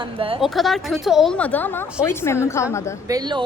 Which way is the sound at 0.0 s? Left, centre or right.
Centre.